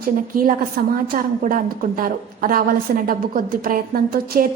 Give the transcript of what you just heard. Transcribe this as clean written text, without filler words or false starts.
కీలక సమాచారం కూడా అందుకుంటారు. రావాల్సిన డబ్బు కొద్ది ప్రయత్నంతో చేతి